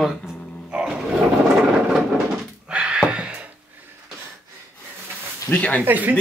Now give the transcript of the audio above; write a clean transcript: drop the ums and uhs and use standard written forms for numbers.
Nicht einführen.